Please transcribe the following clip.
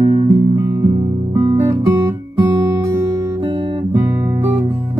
(no speech)